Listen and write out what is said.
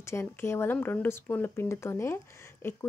కేవలం 2 స్పూన్ల పిండితోనే ఎక్కువ.